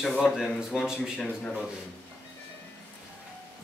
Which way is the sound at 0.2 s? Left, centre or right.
Centre.